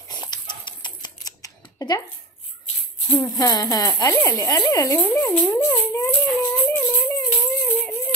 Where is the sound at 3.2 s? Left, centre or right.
Left.